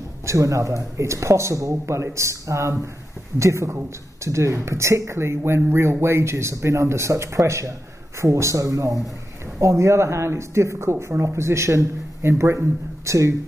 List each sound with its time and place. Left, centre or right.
0.3 s speech: right
9.6 s speech: right